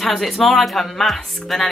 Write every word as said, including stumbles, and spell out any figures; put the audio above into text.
It's more like a mask than